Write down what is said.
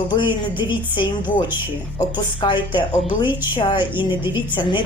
Ви не дивіться їм в очі, опускайте обличчя і не дивіться, не